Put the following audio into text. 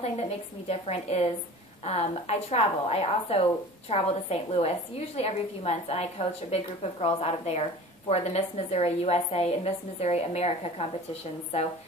Thing that makes me different is I travel. I also travel to St. Louis, usually every few months, and I coach a big group of girls out of there for the Miss Missouri USA and Miss Missouri America competitions. So